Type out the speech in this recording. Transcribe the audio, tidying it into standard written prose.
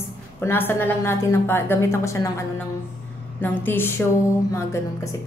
Punasan na lang natin, gamitan ko siya ng ano, ng tissue, mga ganun kasi.